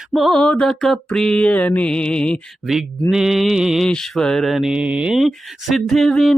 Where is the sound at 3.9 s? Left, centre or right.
Centre.